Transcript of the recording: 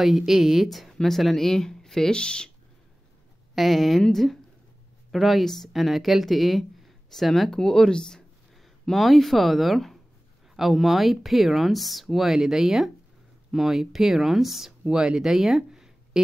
I ate مثلا إيه؟ Fish and rice. أنا أكلت إيه؟ سمك وأرز. My father أو my parents والدي، my parents والدي.